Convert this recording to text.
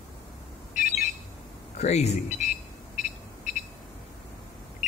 Crazy.